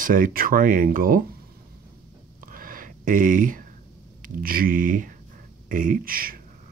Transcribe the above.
Say triangle AGH.